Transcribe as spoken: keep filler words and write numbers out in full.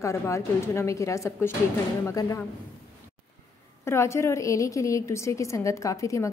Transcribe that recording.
कारोबार की उलझनों में घिरा सब कुछ ठीक करने में मगन रहा। रॉजर और एली के लिए एक दूसरे की संगत काफ़ी थी, मगर।